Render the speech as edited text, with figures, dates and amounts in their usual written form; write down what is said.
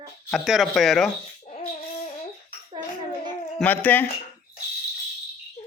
ಅತ್ತೆಯವರಪ್ಪ ಯಾರು? ಮತ್ತೆ?